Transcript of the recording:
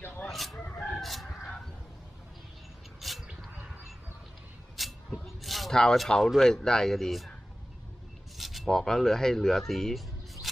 ถ้าเอาไว้เผาด้วยได้ก็ดี ปอกแล้วเหลือให้เหลือสี